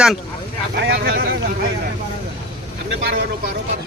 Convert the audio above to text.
আপনি পার হন।